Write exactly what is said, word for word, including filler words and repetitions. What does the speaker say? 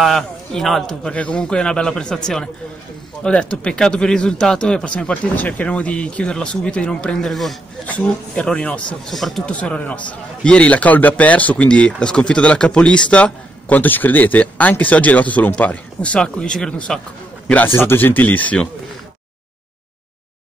In alto, perché comunque è una bella prestazione. Ho detto, peccato per il risultato, le prossime partite cercheremo di chiuderla subito e di non prendere gol su errori nostri, soprattutto su errori nostri. Ieri la Colbe ha perso, quindi la sconfitta della capolista, quanto ci credete? Anche se oggi è arrivato solo un pari. Un sacco, io ci credo un sacco. Grazie, è stato gentilissimo.